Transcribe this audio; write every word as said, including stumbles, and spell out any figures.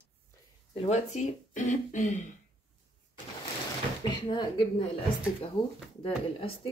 دلوقتي إحنا جبنا الاستك اهو، ده الاستك.